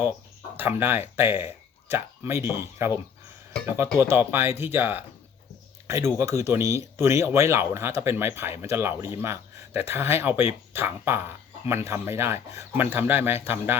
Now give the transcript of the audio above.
ทำได้แต่จะไม่ดีครับผม แล้วก็ตัวต่อไปที่จะ ให้ดูก็คือตัวนี้ ตัวนี้เอาไว้เหลานะฮะถ้าเป็นไม้ไผ่มันจะเหลาดีมาก แต่ถ้าให้เอาไปถางป่ามันทำไม่ได้ มันทำได้ไหมทำได้